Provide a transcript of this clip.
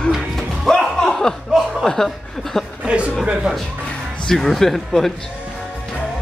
Hey, Superman punch. Superman punch.